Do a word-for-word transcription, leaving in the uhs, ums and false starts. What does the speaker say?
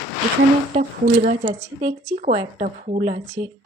এখানে একটা ফুল গাছ আছে, দেখছি কয়েকটা ফুল আছে।